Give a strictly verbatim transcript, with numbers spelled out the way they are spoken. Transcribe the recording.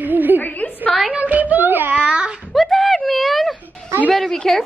Are you spying on people? Yeah. What the heck, man? You better be careful.